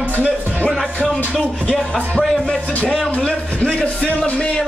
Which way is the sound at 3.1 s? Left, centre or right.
Centre.